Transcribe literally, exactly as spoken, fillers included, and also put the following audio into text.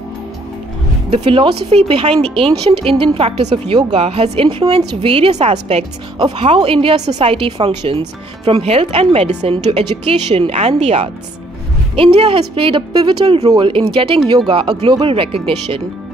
The philosophy behind the ancient Indian practice of yoga has influenced various aspects of how India's society functions, from health and medicine to education and the arts. India has played a pivotal role in getting yoga a global recognition.